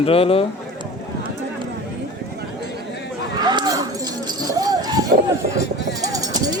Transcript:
రోజులు.